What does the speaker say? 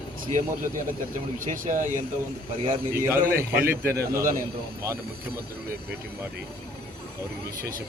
CM ಅವ್ರ ಜೊತೆ ಏನಾರ ಚರ್ಚೆ ಮಾಡಿ ವಿಶೇಷ ಏನಾರ ಒಂದು ಪರಿಹಾರ ನಿಧಿ ಏನಾರ ಈಗಾಗಲೇ ಒಂದು fund, ಅನುದಾನ ಹೇಳಿದ್ದೇನೆ ನಾನು. ಏನಾರ ಒಂದು. ಮಾನ್ಯ ಮುಖ್ಯಮಂತ್ರಿಗಳಿಗೆ ಭೇಟಿ ಮಾಡಿ ಅವರಿಗೆ ವಿಶೇಷ.